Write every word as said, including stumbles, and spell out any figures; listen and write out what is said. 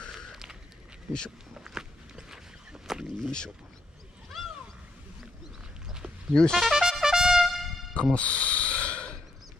よいしょ。よいしょ。よし。かます。